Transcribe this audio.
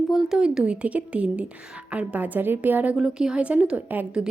বলতে ওই 2 থেকে 3 দিন। আর বাজারের পেয়ারাগুলো কী হয় জানো তো, 1-2 দিন।